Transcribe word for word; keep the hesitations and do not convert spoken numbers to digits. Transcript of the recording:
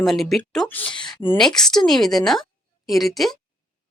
ಬಿಟ್ಟು ನೆಕ್ಸ್ಟ್ ನೀವು ಇದನ್ನು ಈ ರೀತಿ.